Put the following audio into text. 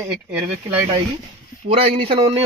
एक एयरबैग की लाइट आएगी, पूरा इग्निशन ऑन नहीं।